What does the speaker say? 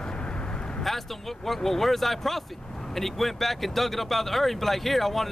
Asked him, where is thy prophet? And he went back and dug it up out of the earth and be like, here, I wanted